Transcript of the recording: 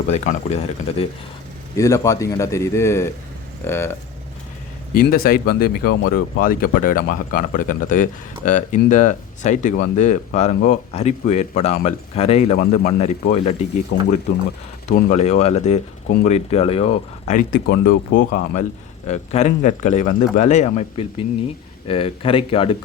இருப்பதை காணக்கூடியதாக இருக்கின்றது. இதில் பார்த்தீங்கன்னா தெரியுது, இந்த சைட் வந்து மிகவும் ஒரு பாதிக்கப்பட்ட இடமாக காணப்படுகின்றது. இந்த சைட்டுக்கு வந்து பாருங்கோ, அரிப்பு ஏற்படாமல் கரையில் வந்து மண்ணரிப்போ இல்லாட்டிக்கு கொங்குரீட் தூண்களையோ அல்லது கொங்குரீட்டுகளையோ அரித்து கொண்டு போகாமல் கருங்கற்களை வந்து வலை அமைப்பில் பின்னி கரைக்கு அடுக்கு.